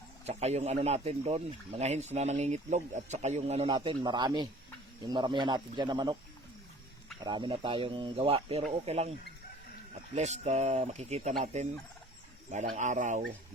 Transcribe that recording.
Tsaka yung ano natin doon, mga hens na nangingitlog at saka yung ano natin, marami. Yung maramihan natin dyan na manok. Marami na tayong gawa pero okay lang. At least makikita natin balang araw.